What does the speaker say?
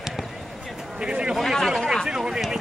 Sigue, sigue, Joaquín, sigue, Joaquín, sigue, Joaquín.